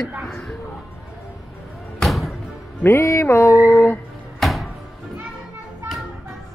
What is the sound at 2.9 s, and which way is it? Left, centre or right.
Speech, left.